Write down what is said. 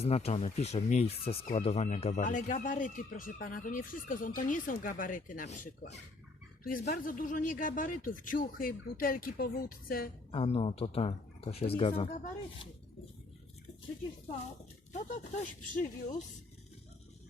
Zaznaczone, pisze miejsce składowania gabarytów. Ale gabaryty, proszę pana, to nie wszystko są, to nie są gabaryty na przykład. Tu jest bardzo dużo niegabarytów, ciuchy, butelki po wódce. A no, to tak, to się zgadza. To nie są gabaryty. Przecież to ktoś przywiózł.